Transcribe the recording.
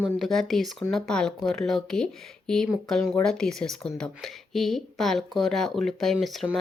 ముందుగా తీసుకున్న పాలకూరలోకి ఈ ముక్కలను కూడా తీసేసుకుందాం. ఈ పాలకూర ఉల్లిపాయ మిశ్రమం.